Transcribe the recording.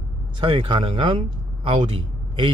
사용이 가능한 아우디.